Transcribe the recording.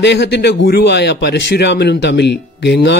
അദ്ദേഹത്തിന്റെ ഗുരുവായ പരശുരാമനും തമ്മിൽ ഗംഗാ